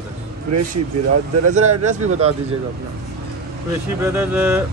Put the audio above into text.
कुरैशी बिरादर। ज़रा एड्रेस भी बता दीजिएगा अपना। कुरैशी ब्रदर्स।